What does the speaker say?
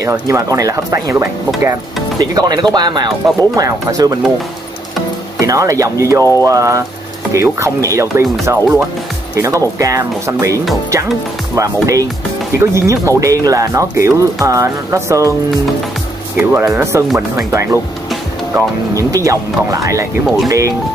Thôi. Nhưng mà con này là hub stack nha các bạn, một cam. Thì cái con này nó có ba màu, có bốn màu hồi xưa mình mua. Thì nó là dòng yo-yo kiểu không nhạy đầu tiên mình sở hữu luôn á. Thì nó có màu cam, màu xanh biển, màu trắng và màu đen. Chỉ có duy nhất màu đen là nó kiểu nó sơn kiểu gọi là nó sơn mình hoàn toàn luôn. Còn những cái dòng còn lại là kiểu màu đen.